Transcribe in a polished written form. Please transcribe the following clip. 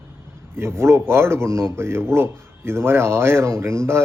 எவ்வளோ பாடு பண்ணோம் இப்போ, எவ்வளோ இது மாதிரி 1000 2000.